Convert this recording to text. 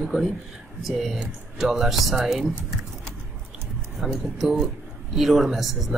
করি যে dollar sign, আমি কিন্তু ইরোর মেসেজ না।